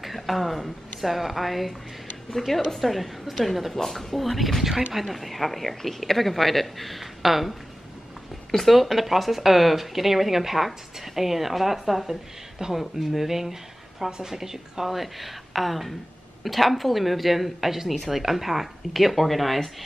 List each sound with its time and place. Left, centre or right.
0.0 s speech: centre
12.5 s speech: centre
13.0 s speech: centre